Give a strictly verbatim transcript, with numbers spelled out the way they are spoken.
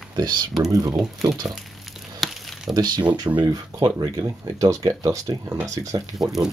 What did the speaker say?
this removable filter. Now this you want to remove quite regularly. It does get dusty, and that's exactly what you want.